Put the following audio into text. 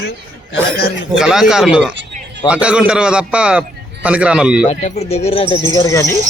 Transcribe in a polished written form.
కళాకారులు పక్కకుంటారు తప్ప పనికిరాని వాళ్ళు. అప్పుడు దిగరు అంటే దిగరు కానీ.